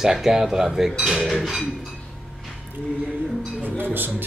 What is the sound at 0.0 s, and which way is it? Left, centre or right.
Speech, centre.